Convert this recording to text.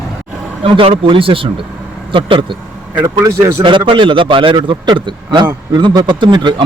നമുക്ക് അവിടെ police station ഉണ്ട് തൊട്ടടുത്ത്. ഇടപ്പള്ളി സ്റ്റേഷൻ. എടപ്പള്ളിയില്ല, അതാ പാലാരിവട്ടം തൊട്ടടുത്ത്. ഇവിടുന്ന് 10 മീറ്റർ.